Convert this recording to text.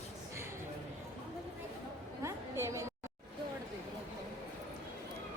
ఏమైంది?